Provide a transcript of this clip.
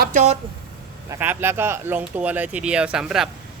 อบโจทย์ นะครับ แล้วก็ลงตัวเลยทีเดียวสำหรับ